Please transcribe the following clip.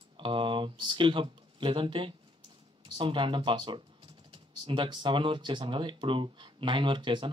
Skill hub లేదంటే some random password. ఇందాక 7 వరకు చేశాను కదా, ఇప్పుడు 9 వరకు చేశాను.